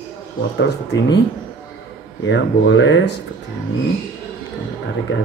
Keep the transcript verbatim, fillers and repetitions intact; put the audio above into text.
Wortel seperti ini ya, boleh seperti ini. Kamu tarik.